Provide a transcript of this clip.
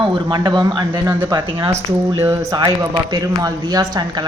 ஒரு மண்டபம். And then வந்து பார்த்தீங்கன்னா stool, Saibaba, Perumal, Diya stand.